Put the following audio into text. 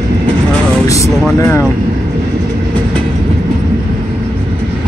Uh-oh, he's slowing down.